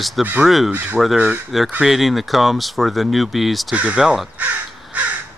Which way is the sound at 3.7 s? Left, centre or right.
Centre.